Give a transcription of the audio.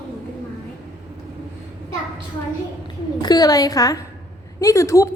หนูเป็นไม้ ดักช้อนให้พี่หมิว คืออะไรคะ นี่คือทูบ